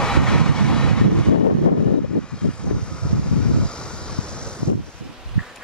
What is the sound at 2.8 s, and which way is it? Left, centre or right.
Waves, left.